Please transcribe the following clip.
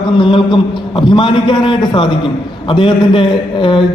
നിങ്ങൾക്കും അഭിമാനിക്കാനായിട്ട് സാധിക്കും. അദ്ദേഹത്തിന്റെ.